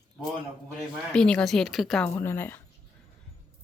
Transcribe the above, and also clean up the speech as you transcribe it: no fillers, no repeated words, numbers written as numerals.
บ่นะ กูบ่ได้มา ปีนี้ก็สิเฮ็ดคือเก่านั่นแหละ